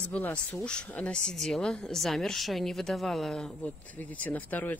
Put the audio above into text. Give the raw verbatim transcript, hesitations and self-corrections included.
Была сушь, она сидела, замершая, не выдавала, вот видите, на второй.